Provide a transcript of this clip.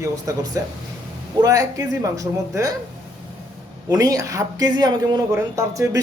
অবস্থা করছে। পুরো 1 কেজি মাংসের মধ্যে উনি হাফ কেজি আমাকে মনে করেন তার চেয়ে বেশি।